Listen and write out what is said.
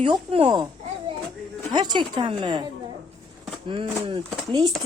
Yok mu? Evet. Gerçekten mi? Evet. Ne istiyorsun?